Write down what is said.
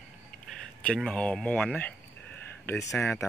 ចេញមករកមាន់ណាដោយសារតែ។